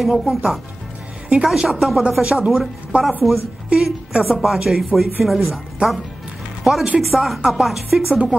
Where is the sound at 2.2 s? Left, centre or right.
Right.